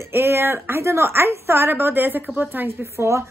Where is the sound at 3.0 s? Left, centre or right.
Right.